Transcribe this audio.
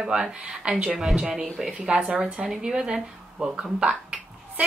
On and join my journey. But if you guys are a returning viewer, then welcome back. So